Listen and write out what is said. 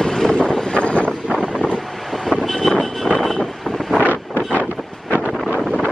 (no speech)